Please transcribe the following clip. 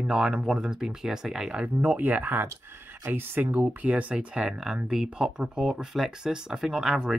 9, and one of them's been PSA 8. I've not yet had a single PSA 10, and the pop report reflects this. I think on average